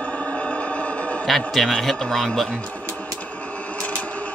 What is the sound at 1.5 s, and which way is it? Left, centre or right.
Speech, centre.